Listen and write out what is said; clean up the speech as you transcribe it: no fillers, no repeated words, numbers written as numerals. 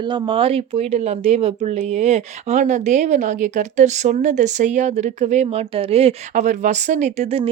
எல்லாம் மாறி போயிடலாம் தேவ பிள்ளையே. ஆனா தேவனாகிய கர்த்தர் சொன்னதை செய்யாதிருக்கவே மாட்டாரு. அவர் வசனித்தது.